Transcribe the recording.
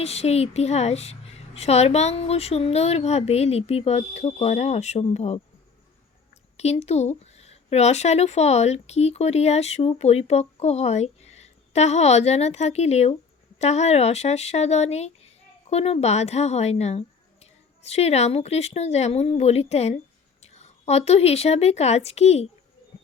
সেই ইতিহাস সর্বাঙ্গ সুন্দরভাবে লিপিবদ্ধ করা অসম্ভব। কিন্তু রসালো ফল কি করিয়া সুপরিপক্ক হয় তাহা অজানা থাকিলেও তাহা রসাস্বাদনে কোনো বাধা হয় না। শ্রীরামকৃষ্ণ যেমন বলিতেন, অত হিসাবে কাজ কি?